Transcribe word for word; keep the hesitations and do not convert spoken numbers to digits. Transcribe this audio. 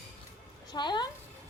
Sayan.